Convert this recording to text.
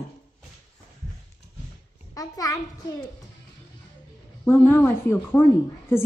That sounds cute. Well, now I feel corny, 'cause.